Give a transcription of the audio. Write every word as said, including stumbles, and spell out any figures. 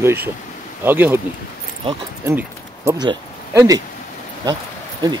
Dívej se, jak je hodný. Tak, Andy, dobře, Andy, na, Andy.